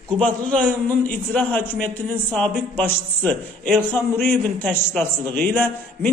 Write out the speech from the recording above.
Qubadlı rayonunun icra hakimiyyətinin sabiq başçısı Elxan Nuriyevin təşkilatçılığı ilə.